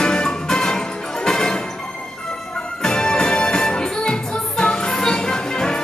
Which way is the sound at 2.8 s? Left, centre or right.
Centre.